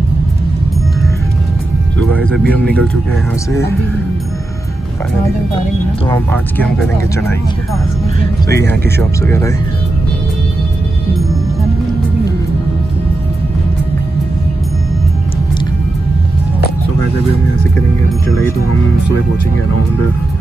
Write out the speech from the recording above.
तो गाइस अभी हम निकल चुके हैं यहाँ से फाइनली। तो हम आज की हम करेंगे चढ़ाई। तो ये यहाँ की शॉप्स वगैरह है। सो गाइस अभी हम यहाँ से करेंगे अपनी चढ़ाई, तो हम सुबह पहुँचेंगे अराउंड।